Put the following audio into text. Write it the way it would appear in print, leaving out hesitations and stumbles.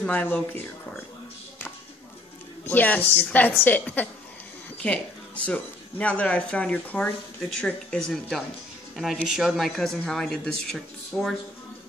My locator card. Yes, that's it. Okay, so now that I've found your card, the trick isn't done. And I just showed my cousin how I did this trick before.